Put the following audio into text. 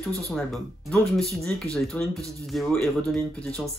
Tout sur son album. Donc je me suis dit que j'allais tourner une petite vidéo et redonner une petite chance.